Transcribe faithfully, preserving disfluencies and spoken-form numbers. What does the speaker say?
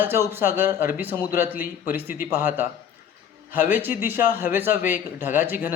बंगालचा उपसागर, अरबी समुद्रातली परिस्थिती पाहता हवेची दिशा, हवेचा वेग, ढगाची घनता.